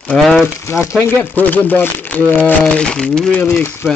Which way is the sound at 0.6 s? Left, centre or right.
Left.